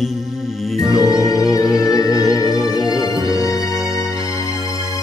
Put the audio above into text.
の。